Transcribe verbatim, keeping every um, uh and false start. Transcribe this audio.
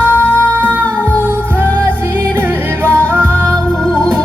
가지를 마오.